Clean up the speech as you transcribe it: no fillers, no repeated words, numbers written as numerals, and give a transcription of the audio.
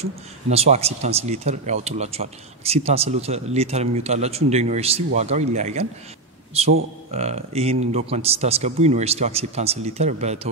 እነሱ acceptance letter ያወጡላችኋል። Acceptance letter የሚወጣላችሁ እንደ ዩኒቨርሲቲ ዋጋው ይለያያል። So ይህንን document ስታስገቡ ዩኒቨርሲቲው acceptance letter።